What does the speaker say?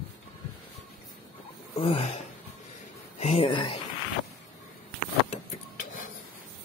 Ei. Mitä vittu.